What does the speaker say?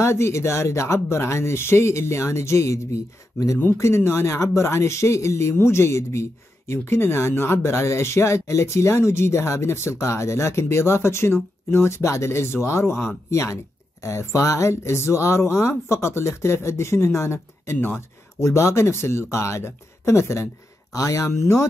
هذه إذا أريد أعبر عن الشيء اللي أنا جيد به. من الممكن أنه أنا أعبر عن الشيء اللي مو جيد به. يمكننا أن نعبر عن الأشياء التي لا نجيدها بنفس القاعدة، لكن بإضافة شنو؟ not بعد ال is و are و am. يعني فاعل، is و are و am فقط، اللي اختلف عندي شنو هنا؟ ال not، والباقي نفس القاعدة. فمثلا I am not.